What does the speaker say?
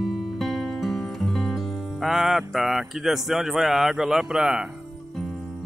Ah, tá. Aqui deve ser onde vai a água lá pra...